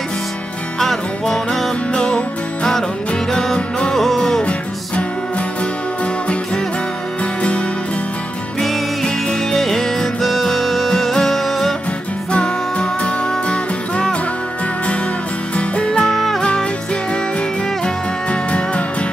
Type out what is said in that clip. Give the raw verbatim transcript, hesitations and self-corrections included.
I don't want 'em, no. I don't need 'em, no. So we could be in the fight of our lives, yeah, yeah.